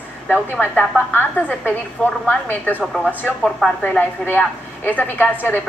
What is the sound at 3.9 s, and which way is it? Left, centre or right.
A woman's voice, left.